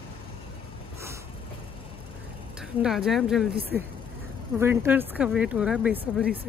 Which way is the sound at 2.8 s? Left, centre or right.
Centre.